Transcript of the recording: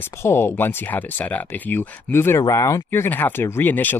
Pole once you have it set up. If you move it around, you're going to have to reinitialize